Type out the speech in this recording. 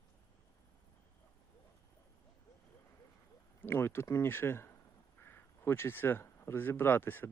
Ой, тут мені ще хочеться розібратися.